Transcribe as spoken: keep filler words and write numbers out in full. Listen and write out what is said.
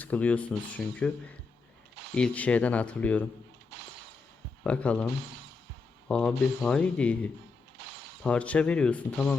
Sıkılıyorsunuz çünkü. İlk şeyden hatırlıyorum. Bakalım. Abi haydi. Parça veriyorsun, tamam.